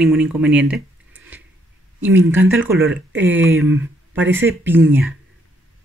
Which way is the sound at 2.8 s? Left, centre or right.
Right.